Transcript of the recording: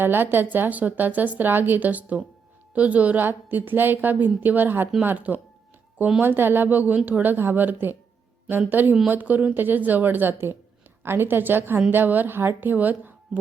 त्याला त्याचा स्वतःचाच राग येत असतो. तो जोरात तिथल्या एका भिंतीवर हात मारतो. कोमल त्याला बघून थोडं घाबरते. नंतर हिंमत करून त्याच्या जवळ जाते आणि त्याच्या खांद्यावर हात ठेवत.